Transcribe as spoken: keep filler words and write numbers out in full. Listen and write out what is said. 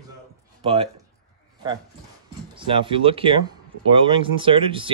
But, okay. So now if you look here, oil rings inserted, you see